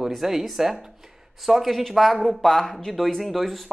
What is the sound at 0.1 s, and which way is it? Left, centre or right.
Speech, centre.